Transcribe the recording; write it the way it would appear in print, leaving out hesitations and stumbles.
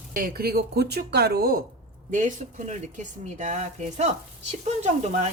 네, 그리고 고춧가루 4스푼을 넣겠습니다. 그래서 10분 정도만.